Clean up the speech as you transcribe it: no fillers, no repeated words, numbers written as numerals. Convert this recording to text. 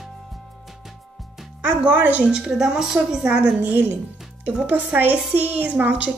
Agora, gente, pra dar uma suavizada nele, eu vou passar esse esmalte.